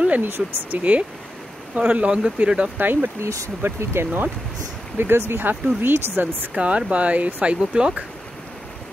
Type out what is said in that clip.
And he should stay for a longer period of time, but we cannot, because we have to reach Zanskar by 5 o'clock.